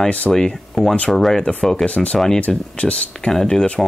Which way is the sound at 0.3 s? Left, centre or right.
Centre.